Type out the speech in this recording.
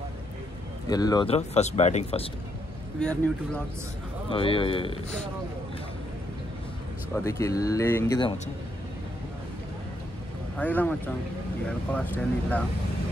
ಎಲ್ಲೋದ್ರು first batting first. We are new to vlogs. ಅಯ್ಯೋ ಅಯ್ಯೋ. So ಅದಕ್ಕೆ ಇಲ್ಲಿ ಹೆಂಗಿದೆ ಮಚ್ಚ? ಆಗಿಲ್ಲ ಮಚ್ಚ, ಹೇಳ್ಕೊಳ್ಳೋ ಅಷ್ಟೇನಿಲ್ಲ.